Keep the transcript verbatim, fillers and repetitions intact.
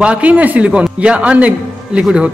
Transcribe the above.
बाकी में सिलिकॉन या अन्य लिक्विड होता।